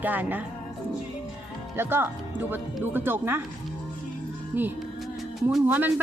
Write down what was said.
การนะ แล้วก็ดูกระจกนะ นี่ หมุนหัวมันไป